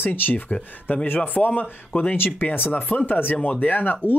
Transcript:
Científica. Da mesma forma, quando a gente pensa na fantasia moderna, o